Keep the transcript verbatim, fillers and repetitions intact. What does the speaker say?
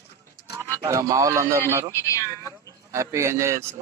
ఇక మా వాళ్ళు అందరు ఉన్నారు, హ్యాపీగా ఎంజాయ్ చేస్తున్నారు.